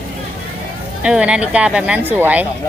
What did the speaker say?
เออ นาฬิกาแบบนั้นสวย